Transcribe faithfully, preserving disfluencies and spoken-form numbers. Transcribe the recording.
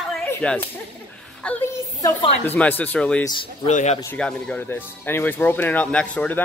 Yes. Elise, so fun. This is my sister Elise. Really happy she got me to go to this. Anyways, we're opening up next door to them.